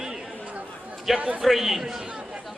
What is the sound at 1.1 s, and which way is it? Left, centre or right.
Speech, centre.